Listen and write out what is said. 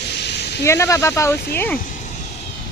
ये ना बाबा पाऊस ये.